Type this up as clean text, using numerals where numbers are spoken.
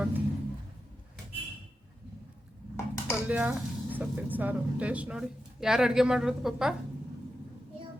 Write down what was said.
ಪಲ್ಯ, ಸೊಪ್ಪಿನ ಸಾರು. ಟೇಸ್ಟ್ ನೋಡಿ. ಯಾರು ಅಡುಗೆ ಮಾಡಿರೋದು ಪಪ್ಪ?